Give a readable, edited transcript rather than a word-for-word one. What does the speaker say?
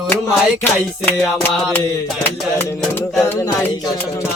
মাই খাইছে আমারে, চাল ডাল নুন তেল নাইকা সংসারে।